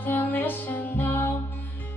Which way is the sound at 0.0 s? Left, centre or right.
Left.